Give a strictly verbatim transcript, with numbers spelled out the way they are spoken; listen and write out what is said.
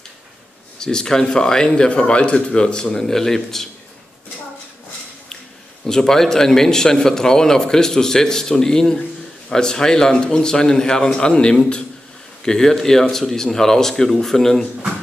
Sie ist kein Verein, der verwaltet wird, sondern erlebt. Und sobald ein Mensch sein Vertrauen auf Christus setzt und ihn als Heiland und seinen Herrn annimmt, gehört er zu diesen Herausgerufenen.